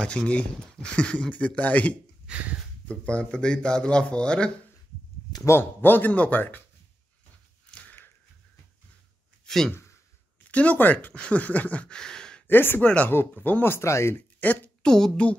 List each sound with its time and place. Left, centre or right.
0.0 s speech: centre
2.3 s speech: centre
2.9 s speech: centre
5.6 s speech: left
7.8 s a sound: left
9.5 s speech: centre
10.5 s speech: left
12.0 s a sound: centre
12.4 s speech: left
12.8 s speech: centre
13.1 s speech: left
14.1 s speech: left
14.8 s speech: centre